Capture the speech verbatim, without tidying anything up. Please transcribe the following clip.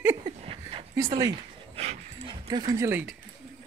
Here's the lead. Go find your lead.